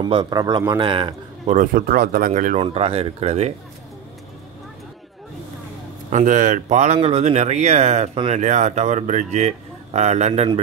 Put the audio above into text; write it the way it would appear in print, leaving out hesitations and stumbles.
ரொம்ப பிரபலமான ஒரு சுற்றுலாத்தலங்களில் ஒன்றாக இருக்கிறது. அந்த பாலங்கள் வந்து நிறைய சொன்னேன் இல்லையா, டவர் பிரிட்ஜு, லண்டன்.